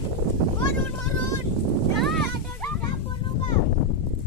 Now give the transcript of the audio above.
Hurun, hurun.